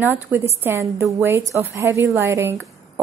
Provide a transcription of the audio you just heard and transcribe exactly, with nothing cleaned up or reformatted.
Not withstand the weight of heavy lighting.